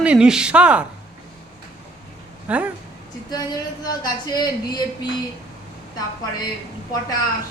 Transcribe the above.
নিঃসার। হ্যাঁ, চিত্তরঞ্জনের তো গাছে ডিএপি, তারপরে পটাশ।